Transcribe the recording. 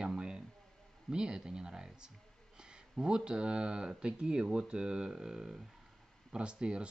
Мне это не нравится. Вот такие вот простые.